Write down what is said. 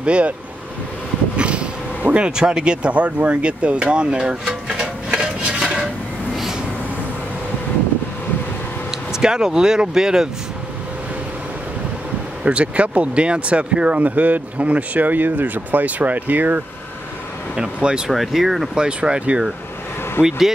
Bit. We're going to try to get the hardware and get those on there. It's got a little bit of, there's a couple dents up here on the hood I'm going to show you. There's a place right here and a place right here and a place right here. We did